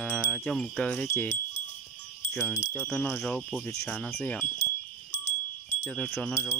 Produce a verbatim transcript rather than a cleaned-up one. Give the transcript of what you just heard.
Cho một cơ thế chị trường cho tôi nó rau bộ biệt sản nó sẽ ạ, cho tôi cho nó rau.